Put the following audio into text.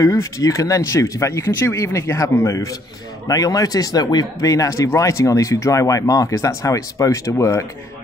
Moved, you can then shoot. In fact, you can shoot even if you haven't moved. Now you'll notice that we've been actually writing on these with dry white markers. That's how it's supposed to work.